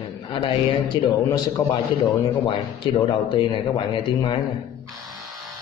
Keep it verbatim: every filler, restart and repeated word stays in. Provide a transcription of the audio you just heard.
Ở đây chế độ nó sẽ có ba chế độ nha các bạn. Chế độ đầu tiên này các bạn nghe tiếng máy nè.